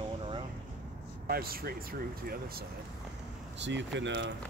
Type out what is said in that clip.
No one around. Drive straight through to the other side, so you can.